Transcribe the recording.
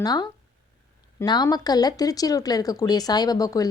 நாமக்கல்ல திருச்சி ரோட்டில் இருக்கக்கூடிய சாய்பாபா கோயில்.